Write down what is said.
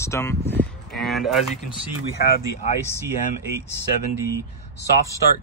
System. And as you can see, we have the ICM 870 soft start.